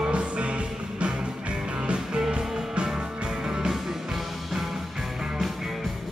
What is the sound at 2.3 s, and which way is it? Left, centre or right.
Music, right.